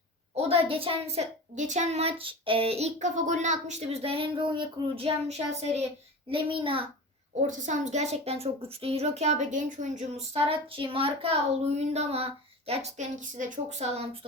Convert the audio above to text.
O da geçen maç ilk kafa golünü atmıştı bizde. Henry Onyekuru, Jean Michel Seri, Lemina. Orta sahamız gerçekten çok güçlü. Hiroki Abe genç oyuncumuz. Saracchi, Marka, Luyindama. Gerçekten ikisi de çok sağlam.